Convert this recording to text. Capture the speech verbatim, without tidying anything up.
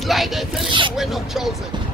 Lie they're telling that we're not chosen.